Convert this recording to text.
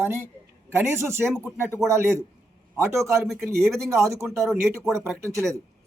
కానీ కనీసం సేమ కుట్టినట్టు కూడా లేదు. ఆటో కార్మికుల్ని ఏ విధంగా ఆదుకుంటారో నేటికి కూడా ప్రకటించలేదు.